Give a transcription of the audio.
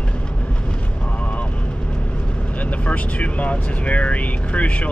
In the first 2 months is very crucial.